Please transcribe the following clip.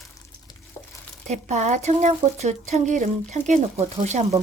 대파, 청양고추, 참기름, 참깨 넣고 다시 한번.